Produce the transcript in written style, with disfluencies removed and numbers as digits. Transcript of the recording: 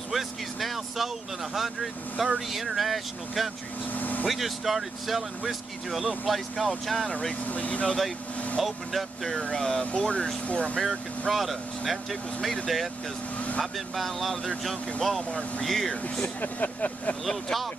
Whiskey's now sold in 130 international countries. We just started selling whiskey to a little place called China recently. You know, they opened up their borders for American products, and that tickles me to death because I've been buying a lot of their junk at Walmart for years. A little talk.